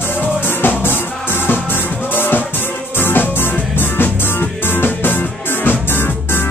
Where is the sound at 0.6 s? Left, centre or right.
Left.